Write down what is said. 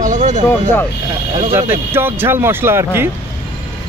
টক ঝাল, যাতে টক ঝাল মশলা আর কি।